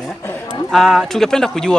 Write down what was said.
Tungependa kujua.